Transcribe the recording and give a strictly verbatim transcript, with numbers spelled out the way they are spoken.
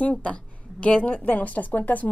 Quinta, que es de nuestras cuencas.